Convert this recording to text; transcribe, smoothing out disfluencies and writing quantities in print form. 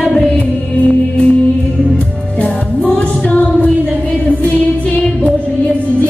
Таму што мы на гэтым свеце Божыя ўсе.